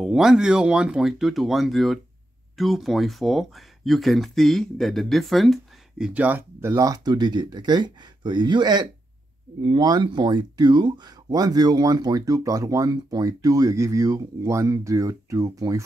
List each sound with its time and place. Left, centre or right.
0.0 s speech: centre
6.1 s speech: right
6.6 s speech: right
7.1 s speech: right